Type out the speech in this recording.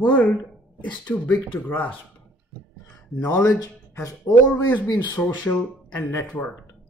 World is too big to grasp. Knowledge has always been social and networked.